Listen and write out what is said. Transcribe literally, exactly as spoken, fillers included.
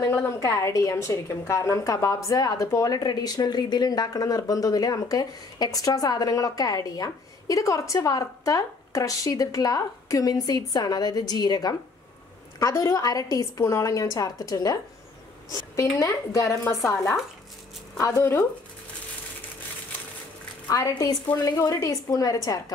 സാധനങ്ങൾ നമുക്ക് ആഡ് ചെയ്യാം ശരിക്കും, കാരണം കബാബ്സ് അതുപോലെ ട്രഡീഷണൽ രീതിയിൽ ഉണ്ടാക്കണ നിർബന്ധമൊന്നുമില്ല, നമുക്ക് എക്സ്ട്രാ സാധനങ്ങളൊക്കെ ആഡ് ചെയ്യാം. ഇത് കുറച്ച് വറുത്ത ക്രഷ് ചെയ്തിട്ടുള്ള ക്യുമിൻ സീഡ്സ് ആണ്, അതായത് ജീരകം. അതൊരു അര ടീസ്പൂണോളം ഞാൻ ചേർത്തിട്ടുണ്ട്. പിന്നെ ഗരം മസാല അതൊരു അര ടീസ്പൂൺ അല്ലെങ്കിൽ ഒരു ടീസ്പൂൺ വരെ ചേർക്കാം.